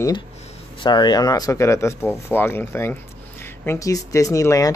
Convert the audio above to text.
Sorry, I'm not so good at this vlogging thing. Rinky's Disneyland.